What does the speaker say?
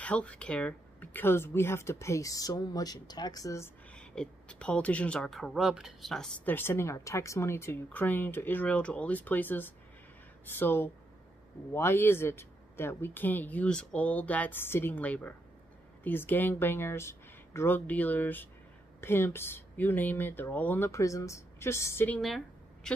Healthcare because we have to pay so much in taxes. Politicians are corrupt. It's not, they're sending our tax money to Ukraine, to Israel, to all these places. So why is it that we can't use all that sitting labor? These gangbangers, drug dealers, pimps, you name it, they're all in the prisons, just sitting there.